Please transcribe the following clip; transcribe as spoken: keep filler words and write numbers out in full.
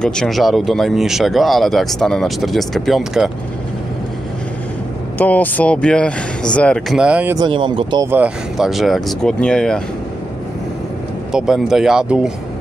Ciężaru do najmniejszego, ale to jak stanę na czterdziestkę piątkę, to sobie zerknę. Jedzenie mam gotowe, także jak zgłodnieję, to będę jadł.